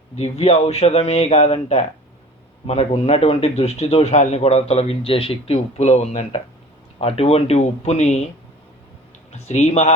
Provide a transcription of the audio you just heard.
దివ్య ఔషధమే కాదంట, మనకు ఉన్నటువంటి దృష్టి దోషాలని కూడా తొలగించే శక్తి ఉప్పులో ఉందంట. అటువంటి ఉప్పుని శ్రీ మహా.